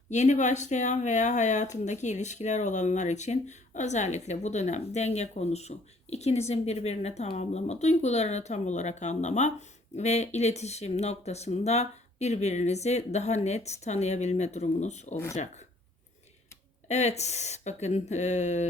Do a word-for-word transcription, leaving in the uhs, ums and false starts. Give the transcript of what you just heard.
Yeni başlayan veya hayatındaki ilişkiler olanlar için özellikle bu dönem denge konusu, ikinizin birbirine tamamlama, duygularını tam olarak anlama ve iletişim noktasında birbirinizi daha net tanıyabilme durumunuz olacak. Evet, bakın.